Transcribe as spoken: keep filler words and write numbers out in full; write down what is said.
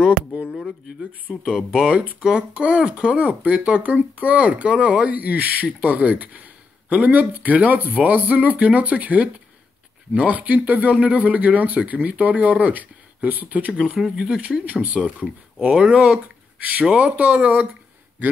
Բոլորդ գիտեք սուտ է, բայց կա կարգ, արա, պետական կարգ, արա, այ իշի տղեկ։ Հələ մի հատ գնաց վազելով գնացեք հետ նախկին տվյալներով հələ գրանցեք մի տարի առաջ։ Հեսա թե չէ գլխներդ գիտեք չէ ինչ եմ սարքում։ Արագ, շատ արագ։